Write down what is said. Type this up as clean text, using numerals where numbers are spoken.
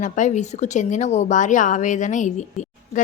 విసుగు చెందిన ఓ భార్య ఆవేదన ఇది.